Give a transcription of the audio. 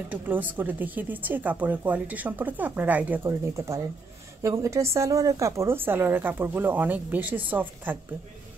একটু ক্লোজ করে দেখিয়ে দিচ্ছি, কাপড়ের কোয়ালিটি সম্পর্কে আপনারা আইডিয়া করে নিতে পারেন। এবং এটার সালোয়ারের কাপড়গুলো অনেক বেশি সফট থাকবে।